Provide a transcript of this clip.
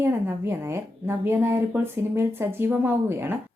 നവ്യ നായർ. നവ്യ നായർ ഇപ്പോൾ സിനിമയിൽ സജീവമാവുകയാണ്.